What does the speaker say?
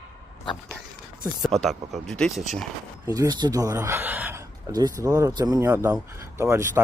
Отак покажу. 2000 і 200 доларів. А 200 доларів це мені віддав товариш.